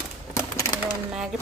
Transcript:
ಒಂದು ಮ್ಯಾಗಿ.